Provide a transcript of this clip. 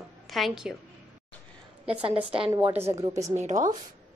Thank you. Let's understand what is a group is made of.